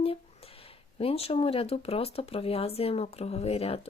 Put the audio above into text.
В іншому ряду просто пров'язуємо круговий ряд.